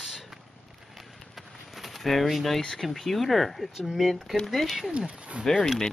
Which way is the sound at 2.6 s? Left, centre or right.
Centre.